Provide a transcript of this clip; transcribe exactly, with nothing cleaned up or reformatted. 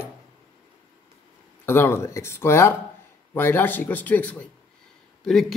അതാണുള്ളത്. X square y dash equals to x y. ഒരു.